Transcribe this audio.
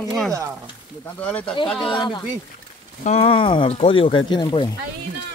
De tanto darle tacaque de MVP. Ah, código que tienen pues.